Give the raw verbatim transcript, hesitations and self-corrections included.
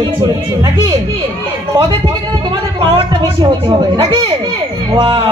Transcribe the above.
নাকি? ওদের থেকে কিন্তু তোমাদের পাওয়ারটা বেশি হতে হবে নাকি?